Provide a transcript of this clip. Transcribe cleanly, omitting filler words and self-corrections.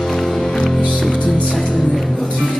Ich such den Zettel mit Notizen.